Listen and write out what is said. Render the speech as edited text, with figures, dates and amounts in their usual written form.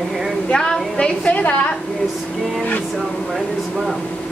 Hair, Yeah, they say that. Your skin, so might as well.